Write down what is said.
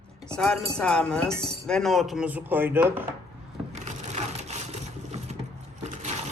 Sarımsağımız ve nohutumuzu koyduk.